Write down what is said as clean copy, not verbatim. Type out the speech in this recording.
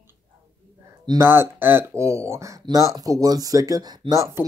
Not at all. Not for 1 second. Not for